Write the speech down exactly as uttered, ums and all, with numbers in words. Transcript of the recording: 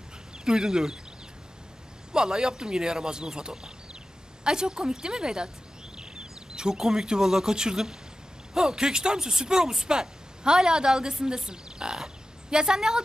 Duydun demek. Vallahi yaptım yine yaramazlığımı Fatoş. Ay çok komik değil mi Vedat? Çok komikti vallahi, kaçırdım. Ha kek ister misin? Süper olmuş, süper. Hala dalgasındasın. Ya sen ne halt